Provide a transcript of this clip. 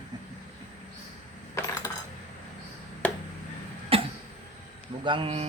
Bugang.